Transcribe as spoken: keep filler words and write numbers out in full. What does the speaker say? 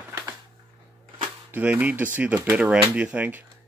Do they need to see the bitter end, do you think?